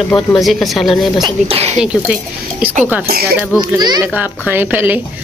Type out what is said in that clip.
बहुत मज़े का सालन है। बस अभी खाते हैं क्योंकि इसको काफ़ी ज़्यादा भूख लगी। मैंने कहा आप खाएं पहले।